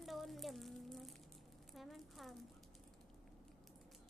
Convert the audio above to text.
โดนเดี๋ยว ไม้มันพัง